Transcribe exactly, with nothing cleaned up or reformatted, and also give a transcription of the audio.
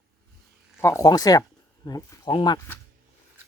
เพราะของแซ่บนะครับของมัก